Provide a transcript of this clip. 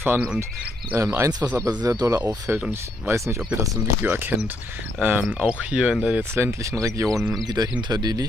Fahren und eins, was aber sehr doll auffällt, und ich weiß nicht, ob ihr das im Video erkennt, auch hier in der jetzt ländlichen Region wieder hinter Delhi.